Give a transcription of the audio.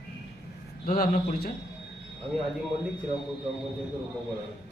দাদা, আপনার পরিচয়? আমি আজিম মল্লিক, শ্রীরামপুর গ্রাম পঞ্চায়েতের উপপ্রধান।